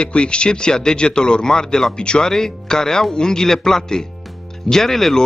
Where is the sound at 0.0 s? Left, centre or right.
Left.